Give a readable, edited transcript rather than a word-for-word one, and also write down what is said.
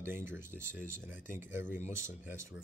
Dangerous this is, and I think every Muslim has to